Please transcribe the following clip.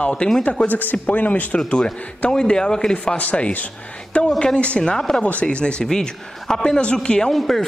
Tem muita coisa que se põe numa estrutura. Então o ideal é que ele faça isso. Então eu quero ensinar para vocês nesse vídeo apenas o que é um perfil.